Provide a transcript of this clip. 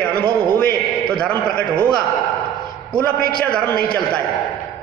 अनुभव होवे तो धर्म प्रकट होगा। कुल अपेक्षा धर्म नहीं चलता है।